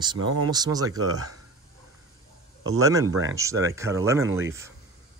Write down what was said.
Smell almost smells like a lemon branch that I cut, a lemon leaf.